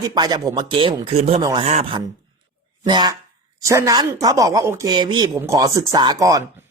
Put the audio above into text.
ที่ไปจากผมมาเก๊ผมคืนเพิ่มองละ5,000นะฮะฉะนั้นถ้าบอกว่าโอเคพี่ผมขอศึกษาก่อน